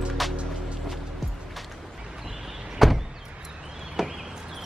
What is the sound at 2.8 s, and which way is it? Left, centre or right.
Door, centre.